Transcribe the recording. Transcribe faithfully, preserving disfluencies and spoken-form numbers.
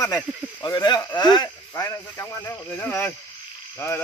Này, mọi người thấy không? Đấy, đây là chóng mặt đấy mọi người nhá. Đây. Đây.